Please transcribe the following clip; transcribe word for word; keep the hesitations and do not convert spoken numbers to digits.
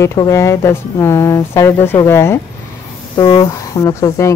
Late हो गया है, दस साढ़े दस हो गया है। तो हम लोग सोचते हैं।